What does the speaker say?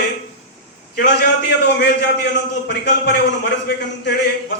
ಕೆಳಜಾತಿ ಅಥವಾ ಮೇಲ್ಜಾತಿ ಅನ್ನೋದು ಪರಿಕಲ್ಪನೆಯನ್ನು ಮರೆಸಬೇಕಂತ ಹೇಳಿ.